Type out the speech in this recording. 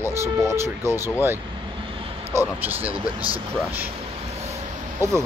Lots of water, it goes away. Oh, and I've just nearly witnessed a crash. Other